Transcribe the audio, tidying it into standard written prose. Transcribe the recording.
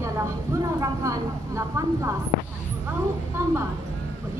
Ialah Perarakan 18 Perahu Tambang.